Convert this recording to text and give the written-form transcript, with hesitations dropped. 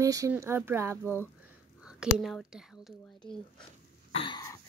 Mission a Bravo. Okay, now what the hell do I do?